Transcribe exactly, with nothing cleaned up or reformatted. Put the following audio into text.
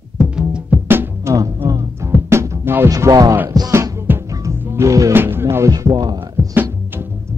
Uh, uh. Knowledge wise. Yeah, knowledge wise.